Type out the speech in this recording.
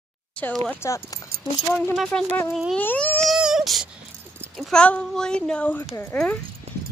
So what's up? I'm going to my friend Marlene. You probably know her.